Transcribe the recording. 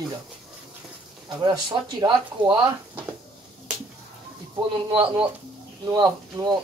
Agora é só tirar, coar e pôr numa